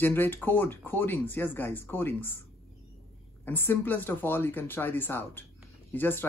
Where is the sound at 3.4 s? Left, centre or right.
Centre.